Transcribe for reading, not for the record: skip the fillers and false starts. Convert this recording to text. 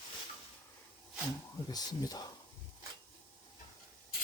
하겠습니다.